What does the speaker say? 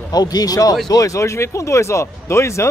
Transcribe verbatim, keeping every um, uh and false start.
Ó o guincho, ó. Dois, dois. Hoje vem com dois, ó. Dois anos.